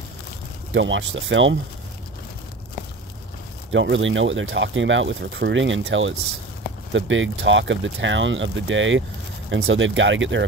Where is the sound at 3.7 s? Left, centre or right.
Right.